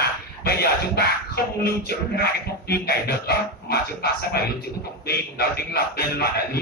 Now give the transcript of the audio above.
Bây giờ chúng ta không lưu trữ hai cái thông tin này nữa mà chúng ta sẽ phải lưu trữ thông tin đó chính là tên loại đại lý.